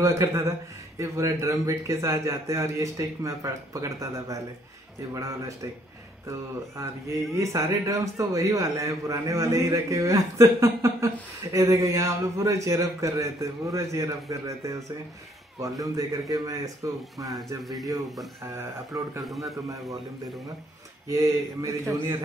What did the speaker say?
हुआ करता था। ये पूरा ड्रम बीट के साथ जाते हैं और ये स्टिक मैं पकड़ता था पहले, ये बड़ा वाला स्टिक। तो और ये सारे ड्रम्स तो वही वाले हैं, पुराने वाले ही रखे हुए हैं। तो ये देखो यहाँ हम लोग पूरा चेयरअप कर रहे थे, पूरा चेयरअप कर रहे थे। उसे वॉल्यूम दे करके मैं इसको जब वीडियो अपलोड कर दूंगा तो मैं वॉल्यूम दे दूंगा। ये मेरे जूनियर।